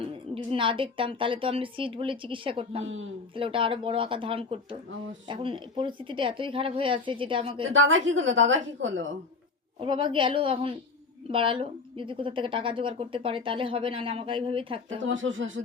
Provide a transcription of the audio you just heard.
যদি না দেখতাম তাহলে তো আমি সিট বলে চিকিৎসা করতাম, তাহলে ওটা আরো বড় আকার ধারণ করতো। এখন পরিস্থিতিটা এতই খারাপ হয়ে আছে যেটা আমাকে। তো দাদা কি করলো? দাদা কি করলো? ওর বাবা গেল, এখন বাড়ালো, যদি কোথা থেকে টাকা জোগাড় করতে পারে তাহলে হবে, নাহলে আমাকে এইভাবেই থাকতে হবে। তোমার শ্বশুর শাশুড়ি।